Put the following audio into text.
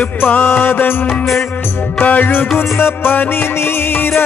പാദങ്ങൾ കഴുകുന്ന പനിനീര.